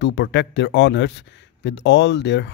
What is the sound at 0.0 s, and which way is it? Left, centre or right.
A man's voice, left.